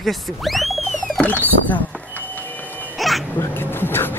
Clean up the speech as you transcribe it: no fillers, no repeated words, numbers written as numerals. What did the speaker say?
하겠습니다. 입성. 이렇게 통통.